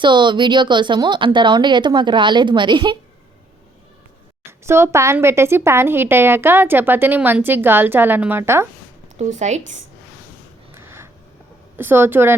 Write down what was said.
So video కోసము అంత రౌండ్గా అయితే మాకు రాలేదు మరి. సో ప్యాన్ పెట్టేసి ప్యాన్ హీట్ అయ్యాక చపాతీని మంచిగా కాల్చాలన్నమాట 2 సైడ్స్. సో చూడండి.